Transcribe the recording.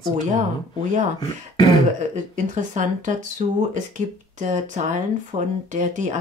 Oh ja, ne? Oh ja. Interessant dazu, es gibt Zahlen von der